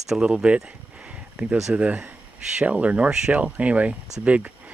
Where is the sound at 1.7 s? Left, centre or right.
Right.